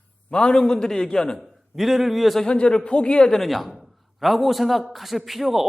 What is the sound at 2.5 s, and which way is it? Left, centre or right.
Speech, left.